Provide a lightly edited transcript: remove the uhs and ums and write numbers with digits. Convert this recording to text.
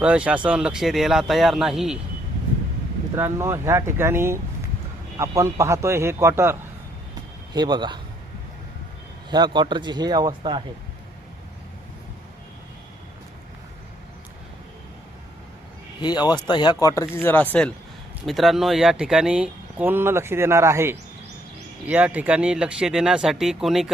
प्रशासन लक्ष द्यायला तयार नाही. मित्रांनो, ह्या ठिकाणी आपण पाहतोय हे क्वार्टर, हे बघा, ह्या क्वार्टरची ही अवस्था आहे. ही अवस्था ह्या क्वार्टरची जर असेल मित्रांनो, या ठिकाणी कोण लक्ष देणार आहे? या ठिकाणी लक्ष देण्यासाठी कोणी.